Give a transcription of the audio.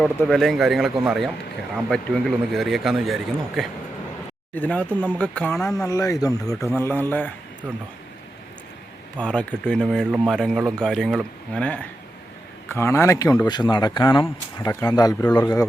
അവിടുത്തെ വിലയും കാര്യങ്ങളൊക്കെ ഒന്ന് അറിയാം. കയറാൻ പറ്റുമെങ്കിൽ ഒന്ന് കയറിയേക്കാമെന്ന് വിചാരിക്കുന്നു. ഓക്കെ, ഇതിനകത്ത് നമുക്ക് കാണാൻ നല്ല ഇതുണ്ട് കേട്ടോ. നല്ല നല്ല ഇതുണ്ടോ, പാറക്കെട്ടുവിന്റെ മുകളിലും മരങ്ങളും കാര്യങ്ങളും അങ്ങനെ കാണാനൊക്കെ ഉണ്ട്. പക്ഷെ നടക്കാൻ താല്പര്യമുള്ളവർക്കൊക്കെ.